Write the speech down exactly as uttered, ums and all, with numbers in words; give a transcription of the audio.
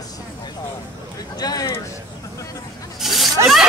James.